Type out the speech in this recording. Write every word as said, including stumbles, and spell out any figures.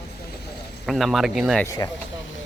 Na marginesie.